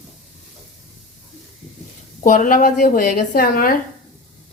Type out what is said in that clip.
করলা ভাজি হয়ে গেছে আমার।